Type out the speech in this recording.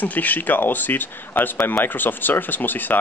Wesentlich schicker aussieht als beim Microsoft Surface, muss ich sagen.